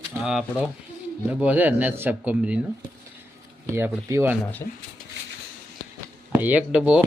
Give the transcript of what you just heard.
આ આપણો ડબ્બો છે નેટસર્ફ કંપનીનો, એ આપણે પીવાનો છે. આ એક ડબ્બો.